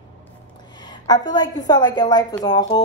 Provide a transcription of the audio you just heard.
I feel like you felt like your life was on hold.